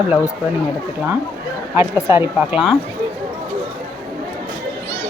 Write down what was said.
Blouse கூட நீங்கள் எடுத்துக்கலாம். அடுத்த சாரீ பார்க்கலாம்.